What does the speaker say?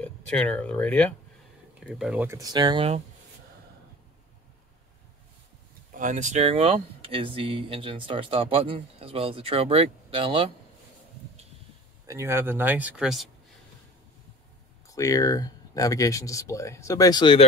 Tuner of the radio. Give you a better look at the steering wheel. Behind the steering wheel is the engine start stop button, as well as the trail brake down low. Then you have the nice, crisp, clear navigation display. So basically there